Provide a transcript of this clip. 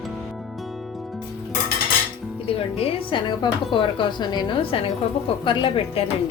ఇదిగోండి, శనగపప్పు కూర కోసం నేను శనగపప్పు కుక్కర్లో పెట్టానండి.